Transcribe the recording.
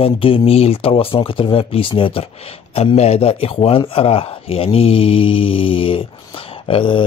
2380 plus neutre. اما هذا الاخوان راه يعني.